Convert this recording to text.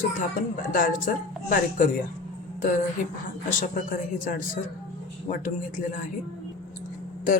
सुद्धा आपण जाडसर बारीक करूया. तर हे पहा, अशा प्रकारे हे जाडसर वाटून घेतलेलं आहे. तर.